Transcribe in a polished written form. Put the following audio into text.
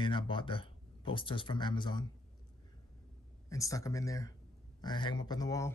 And I bought the posters from Amazon and stuck them in there. I hang them up on the wall.